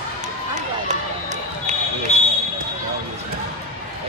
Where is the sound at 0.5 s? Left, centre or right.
Right.